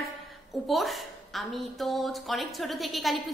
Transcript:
উপোস। আমি তো অনেক ছোট থেকে কালী পুজো।